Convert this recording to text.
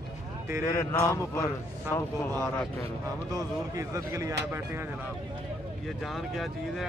तेरे नाम पर सबको वारा कर। हम तो हुजूर की इज्जत के लिए आए बैठे हैं जनाब। ये जान क्या चीज़ है।